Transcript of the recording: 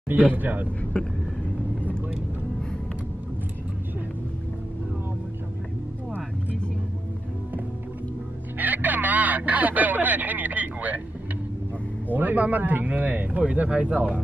利用价值。好，我们准备。哇，贴心。你在干嘛？靠北，我在亲你屁股哎！我都慢慢停了呢，慧宇在拍照啦。